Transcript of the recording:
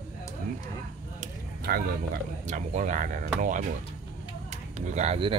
Ừ. Hai người mà làm một con gà này là no ấy mọi người. Gà dưới này.